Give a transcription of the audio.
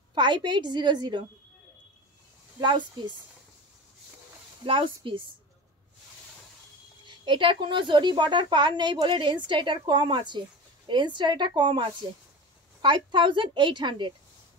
5800। Blouse piece, blouse piece. এটার কোনো জরি বর্ডার পার নেই বলে রেঞ্জটা এটার কম আছে, রেঞ্জটা এটা কম আছে, 5800।